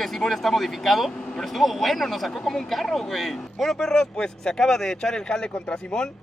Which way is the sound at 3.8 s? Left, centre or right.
Centre.